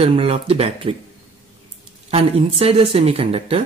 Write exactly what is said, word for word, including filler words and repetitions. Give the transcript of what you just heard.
Terminal of the battery. And inside the semiconductor,